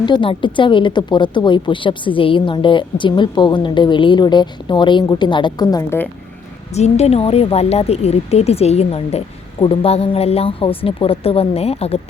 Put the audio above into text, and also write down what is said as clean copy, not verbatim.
ജിന്റോ നട്ടുച്ച വെയിലത്ത് പുറത്തു പോയി പുഷപ്സ് ചെയ്യുന്നുണ്ട്, ജിമ്മിൽ പോകുന്നുണ്ട്, വെളിയിലൂടെ നോറയും കൂട്ടി നടക്കുന്നുണ്ട്. ജിന്റോ നോറയെ വല്ലാതെ ഇറിറ്റേറ്റ് ചെയ്യുന്നുണ്ട്. കുടുംബാംഗങ്ങളെല്ലാം ഹൗസിന് പുറത്ത് വന്ന് അകത്ത്.